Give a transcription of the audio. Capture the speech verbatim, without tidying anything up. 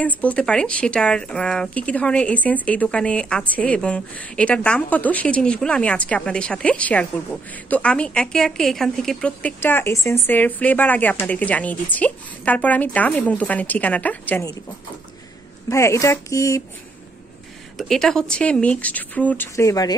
বলতে পারেন, সেটার কি কি ধরনের এসেন্স এই দোকানে আছে এবং এটার দাম কত, সেই জিনিসগুলো আমি আজকে আপনাদের সাথে শেয়ার করব। তো আমি একে একে এখান থেকে প্রত্যেকটা এসেন্সের ফ্লেভার আগে আপনাদেরকে জানিয়ে দিচ্ছি, তারপর আমি দাম এবং দোকানের ঠিকানাটা জানিয়ে দিব। ভাইয়া এটা কি? তো এটা হচ্ছে মিক্সড ফ্রুট ফ্লেভারের।